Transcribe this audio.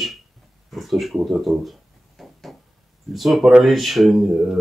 Вот точка вот эта вот. Лицевой паралич.